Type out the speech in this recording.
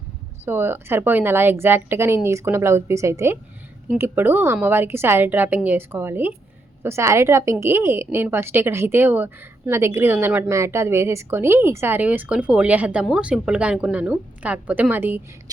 So సరిపోయింది అలా ఎగ్జాక్ట్గా నేను తీసుకున్న బ్లౌజ్ పీస్ అయితే. ఇంక ఇప్పుడు అమ్మవారికి శారీ డ్రాపింగ్ చేసుకోవాలి. సో శారీ డ్రాపింగ్కి నేను ఫస్ట్ ఇక్కడైతే నా దగ్గర ఇది ఉందన్నమాట మ్యాట్, అది వేసేసుకొని శారీ వేసుకొని ఫోల్డ్ చేసేద్దాము సింపుల్గా అనుకున్నాను. కాకపోతే మాది.